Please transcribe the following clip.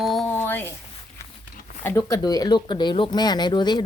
ยอดุกกระดุยลูกกระดุยลูกแม่ไหนดูสิ